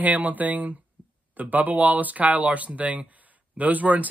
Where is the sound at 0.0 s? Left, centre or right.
Right.